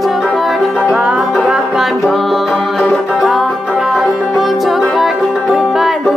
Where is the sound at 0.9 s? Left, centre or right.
Right.